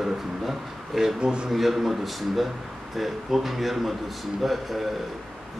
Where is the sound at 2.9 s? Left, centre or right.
Centre.